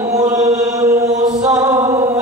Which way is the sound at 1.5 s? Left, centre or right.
Centre.